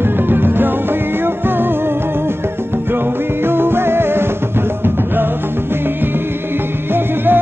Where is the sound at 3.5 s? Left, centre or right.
Right.